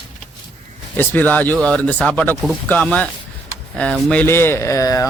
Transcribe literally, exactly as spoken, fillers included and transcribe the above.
SP Raju அவர் இந்த சாப்பாட்டை கொடுக்காம அஹ், உண்மையிலேயே அஹ்,